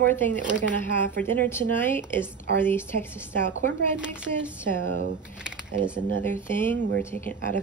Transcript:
More thing that we're gonna have for dinner tonight are these Texas style cornbread mixes. So that is another thing we're taking out of.